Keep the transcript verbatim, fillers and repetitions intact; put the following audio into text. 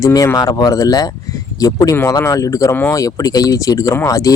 எதுவுமே மாற போகிறதில்ல. எப்படி மொதல் நாள் எடுக்கிறோமோ, எப்படி கை வச்சு எடுக்கிறோமோ அதே.